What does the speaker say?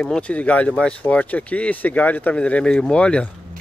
Tem um monte de galho mais forte aqui. Esse galho, tá vendo? Ele é meio mole, ó.